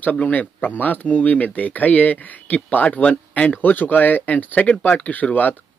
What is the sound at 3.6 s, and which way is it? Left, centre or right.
Speech, left.